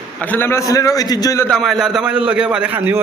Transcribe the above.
আসলে আমরা সিলেটর ঐতিহ্য অইলো দামাইল, আর দামাইলর লগে বাদে খানিও।